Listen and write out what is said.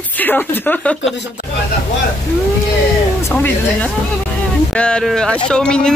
Sendo. Só um vídeo, né? Cara, achou o menino.